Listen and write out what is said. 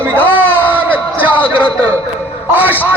संविधान जागृत.